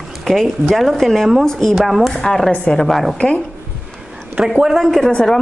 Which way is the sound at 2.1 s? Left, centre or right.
Centre.